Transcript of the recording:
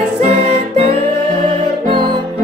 Es eterna.